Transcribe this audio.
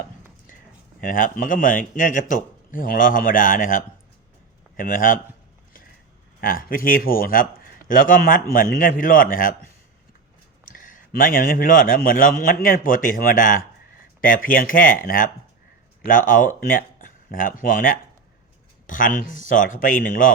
เห็นไหมครับ มันก็เหมือนเงื่อนกระตุกที่ของเราธรรมดานะครับ เห็นไหมครับ วิธีผูกครับ แล้วก็มัดเหมือนเงื่อนพิรอดนะครับ มัดอย่างเงื่อนพิรอดนะเหมือนเรามัดเงื่อนปกติธรรมดา แต่เพียงแค่นะครับ เราเอาเนี่ยนะครับห่วงเนี้ย พันสอดเข้าไปอีกหนึ่งรอบ